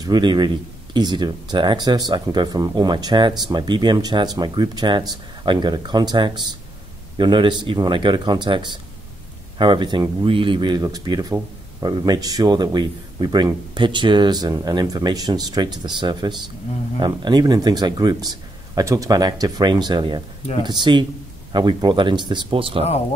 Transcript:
Really, really easy to access. I can go from all my chats, my BBM chats, my group chats. I can go to contacts. You'll notice even when I go to contacts, how everything really, really looks beautiful. Right? We've made sure that we bring pictures and information straight to the surface. And even in things like groups, I talked about active frames earlier. Yeah. You can see how we brought that into the sports club. Oh, wow.